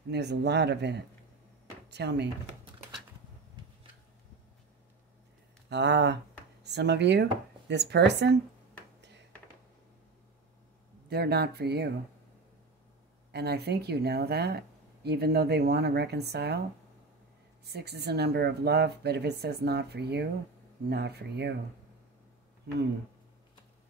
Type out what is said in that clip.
And there's a lot of it. Tell me. Ah, some of you, this person, they're not for you. And I think you know that, even though they want to reconcile. 6 is a number of love, but if it says not for you, not for you.